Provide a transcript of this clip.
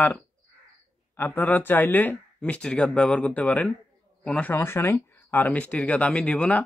আর আপনারা চাইলে মিষ্টির গাদ ব্যবহার করতে পারেন, কোনো সমস্যা নেই। আর মিষ্টির গাদ আমি দিব না।